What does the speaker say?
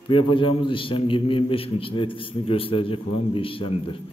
Bu yapacağımız işlem 20-25 gün içinde etkisini gösterecek olan bir işlemdir.